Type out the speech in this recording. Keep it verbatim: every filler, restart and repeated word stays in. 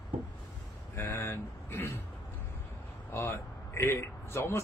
And uh, it's almost